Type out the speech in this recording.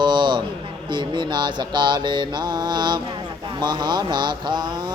อิมินา สักกาเรนะ มหานาคั